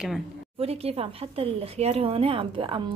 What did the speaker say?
كمان. شوفوا كيف عم حط الخيار هون، عم.